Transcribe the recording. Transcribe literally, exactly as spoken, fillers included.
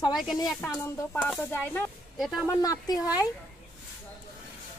সবাইকে নিয়ে একটা আনন্দ পাওয়া তো যায় না। এটা আমার নাতি হয়।